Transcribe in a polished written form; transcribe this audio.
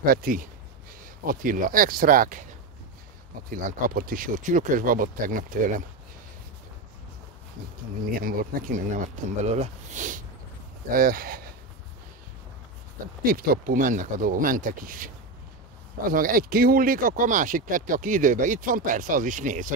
Peti, Attila extrák. Attilán kapott is jó csülkösbabot tegnap tőlem. Nem tudom, hogy milyen volt neki, meg nem ettem belőle. Tip-toppul mennek a dolgok, mentek is. Az meg egy kihullik, akkor a másik kettő, aki időben itt van, persze az is néz.